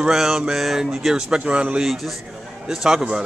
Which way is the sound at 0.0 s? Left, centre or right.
Centre.